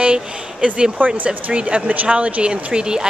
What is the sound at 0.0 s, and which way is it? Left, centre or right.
Speech, centre.